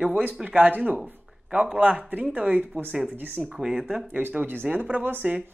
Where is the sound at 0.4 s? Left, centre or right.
Right.